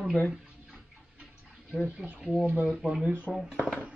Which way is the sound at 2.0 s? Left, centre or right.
Centre.